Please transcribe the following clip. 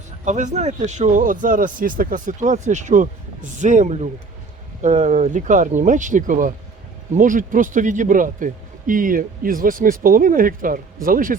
А ви знаєте, що от зараз є така ситуація, що землю лікарні Мечникова можуть просто відібрати. І із 8,5 гектар залишиться.